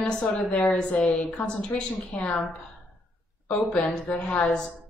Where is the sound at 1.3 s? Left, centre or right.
Centre.